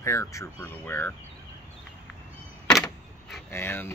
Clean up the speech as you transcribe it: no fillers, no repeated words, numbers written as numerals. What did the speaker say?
Paratrooper to wear. And